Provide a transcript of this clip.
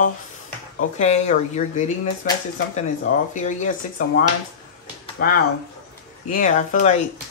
Okay, or you're getting this message. Something is off here. Yeah, Six of Wands. Wow. Yeah, I feel like